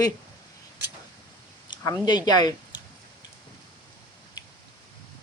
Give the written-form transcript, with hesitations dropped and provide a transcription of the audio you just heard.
ย คำใหญ่ๆ